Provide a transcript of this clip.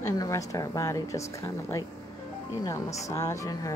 And the rest of her body, just kind of like, you know, massaging her.